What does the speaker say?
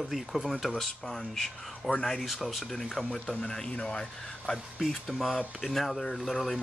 The equivalent of a sponge or Nighties gloves that didn't come with them, and I beefed them up, and now they're literally